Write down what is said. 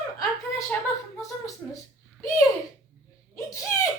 Arkadaşlar bakın, hazır mısınız? Bir, iki.